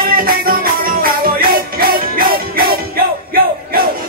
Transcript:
Como lo hago yo, yo, yo, yo, yo, yo, yo.